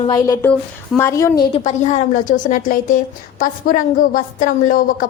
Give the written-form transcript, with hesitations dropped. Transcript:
Violet. మరియు నేటి పరిహారంలో చూసినట్లయితే పసుపు రంగు వస్త్రంలో ఒక